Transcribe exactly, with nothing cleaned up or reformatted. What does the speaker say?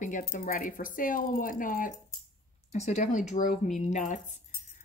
And get them ready for sale and whatnot. So it definitely drove me nuts.